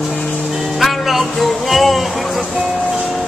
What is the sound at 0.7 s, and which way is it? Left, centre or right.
Music, centre.